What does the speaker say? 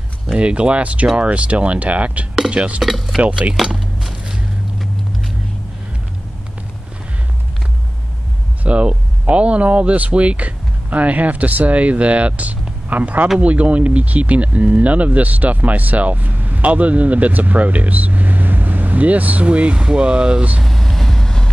The glass jar is still intact, just filthy. So, all in all this week, I have to say that I'm probably going to be keeping none of this stuff myself, other than the bits of produce. This week was